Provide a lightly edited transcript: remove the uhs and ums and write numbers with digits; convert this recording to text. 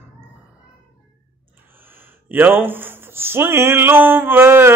يفصل.